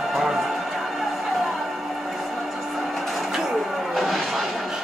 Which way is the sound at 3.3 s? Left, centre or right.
Centre.